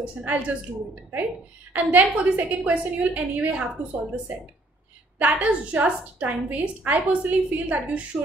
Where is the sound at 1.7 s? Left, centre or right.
Right.